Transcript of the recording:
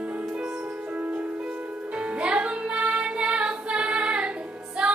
Never mind, I'll find.